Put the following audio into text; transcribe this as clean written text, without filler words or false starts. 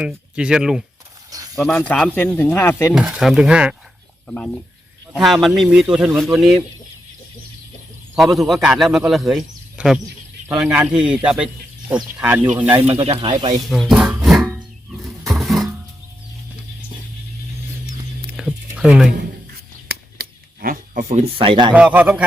กี่เซนลุง ประมาณ3 เซนถึง5 เซน 3 ถึง 5 ประมาณนี้ ถ้ามันไม่มีตัวฉนวนตัวนี้ พอมันถูกอากาศแล้วมันก็ระเหย ครับ พลังงานที่จะไปอบถ่านอยู่ข้างในมันก็จะหายไป ครับข้างใน เอาฟืนใส่ได้ข้อสำคัญ